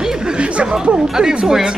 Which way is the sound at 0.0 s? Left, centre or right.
Right.